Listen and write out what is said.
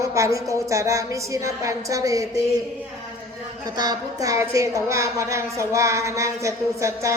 Pālito carāmi jinapañjareti. Gatā buddhā jetvā māraṃ savāhanaṃ, catusaccāsabhaṃ